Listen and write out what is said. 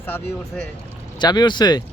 চাবি উঠছে। চাবি উঠছে।